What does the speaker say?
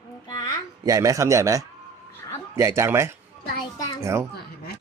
กลาง ใหญ่ไหมคำใหญ่ไหม ครับ ใหญ่จังไหม ไปกลาง เอา เห็นไหม